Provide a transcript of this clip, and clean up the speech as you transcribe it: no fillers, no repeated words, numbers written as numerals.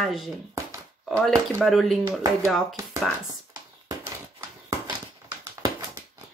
Olha que barulhinho legal que faz.